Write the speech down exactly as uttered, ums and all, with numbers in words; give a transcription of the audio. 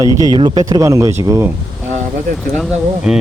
이게 일로 빼들어가는 거예요, 지금. 아, 배터리 들어간다고? 예.